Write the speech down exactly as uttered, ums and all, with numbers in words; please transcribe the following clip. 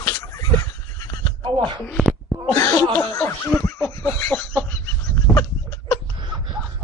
Aua. Aua.